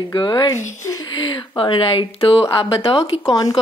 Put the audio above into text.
Good. Alright, तो आप बताओ कि कौन कौन।